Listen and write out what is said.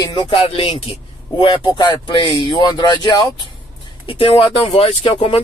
No CarLink o Apple CarPlay e o Android Auto. E tem o Adam Voice, que é o comando.